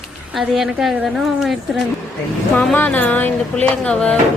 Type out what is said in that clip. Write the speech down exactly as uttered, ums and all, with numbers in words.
அது எனக்காக தானே மாமா எடுத்துறேன். மாமா, நான் இந்த புளியங்காவை.